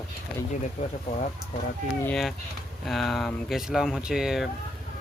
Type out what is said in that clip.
এই যে দেখতে পাচ্ছ করাতি নিয়ে গেছিলাম হচ্ছে।